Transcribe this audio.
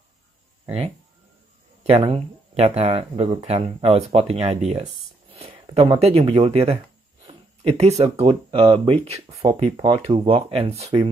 OK ចាហ្នឹងគេថាចំណុចសំខាន់ supporting ideas។ បន្តមកទៀតយើងពន្យល់ទៀត។ It is a good beach for people to walk and swim.